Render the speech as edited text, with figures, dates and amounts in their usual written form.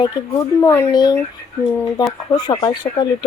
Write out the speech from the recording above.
Good morning. দেখো সকাল সকাল উঠে।